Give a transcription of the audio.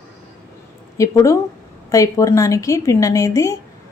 ఇప్పుడు పై పూర్ణానికి పిండి అనేది